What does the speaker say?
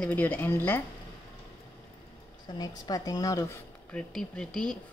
இந்த வீடியோட எண்டில். ஸோ நெக்ஸ்ட் பார்த்தீங்கன்னா ஒரு ப்ரிட்டி ப்ரிட்டி.